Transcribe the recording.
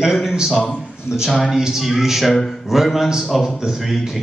Opening song from the Chinese TV show Romance of the Three Kingdoms.